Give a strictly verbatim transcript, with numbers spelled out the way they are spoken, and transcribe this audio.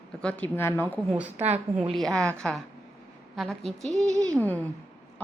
แล้วก็ทีมงานน้องคู่หูสตาร์คู่หูลีอาค่ะ น่ารักจริงๆ